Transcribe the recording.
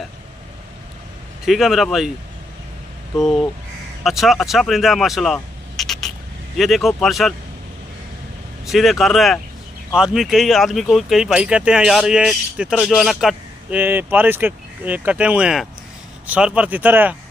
ठीक है मेरा भाई, तो अच्छा अच्छा परिंदा है माशाल्लाह। ये देखो परशर सीधे कर रहा है आदमी। कई आदमी को कई भाई कहते हैं यार ये तितर जो है ना कट पर इसके कटे हुए हैं, सर पर तितर है।